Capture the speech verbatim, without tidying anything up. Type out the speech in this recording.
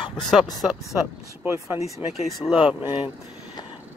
What's up, what's up, what's up? It's your boy Funny C M K Love, man.